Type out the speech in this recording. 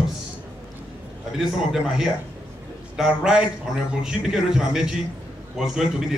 I believe some of them are here, that Right Honorable Chibuike Rotimi Amaechi was going to be the